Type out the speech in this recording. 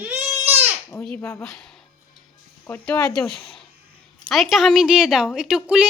ওরে বাবা, কত আদর। আরেকটা হামি দিয়ে দাও একটু কুলে।